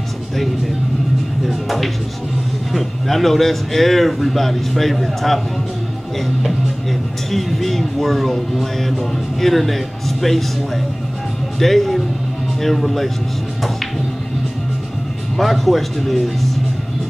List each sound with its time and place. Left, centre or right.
1.4 s speech: centre
11.6 s speech: centre
15.3 s speech: centre